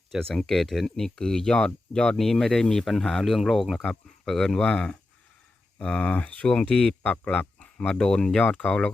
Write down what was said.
จะสังเกตเห็นนี่คือยอดนี้ไม่ได้มีปัญหาเรื่องโรคนะครับเผอิญว่า ช่วงที่ปักหลักมาโดนยอดเขาแล้ว